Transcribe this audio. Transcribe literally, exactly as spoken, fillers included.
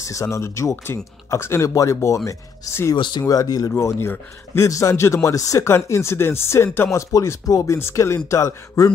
This is another joke thing. Ask anybody about me. Serious thing we are dealing with around here. Ladies and gentlemen, the second incident, Saint Thomas Police probing skeletal.